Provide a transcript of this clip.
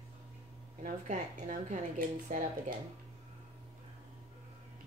And I'm kind of getting set up again.